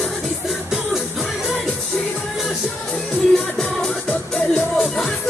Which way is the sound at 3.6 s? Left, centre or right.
Centre.